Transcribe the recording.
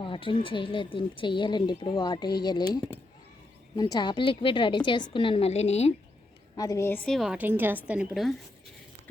Watering చేయలేదు, దీనికి చెయ్యాలండి. ఇప్పుడు వాటర్ వేయాలి. మన చేపల లిక్విడ్ రెడీ చేసుకున్నాను మళ్ళీని, అది వేసి వాటరింగ్ చేస్తాను ఇప్పుడు.